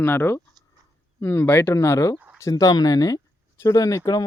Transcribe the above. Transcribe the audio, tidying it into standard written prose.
ఉన్నారు, బయట ఉన్నారు చింతామనేని. చూడండి ఇక్కడ.